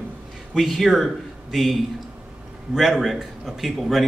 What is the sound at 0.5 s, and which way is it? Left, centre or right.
Speech, centre.